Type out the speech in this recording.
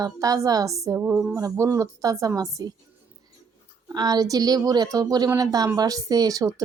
তাজা আছে, ও মানে বললো তাজা মাছই। আর যে লেবুর এত পরিমাণে দাম বাড়ছে, 70।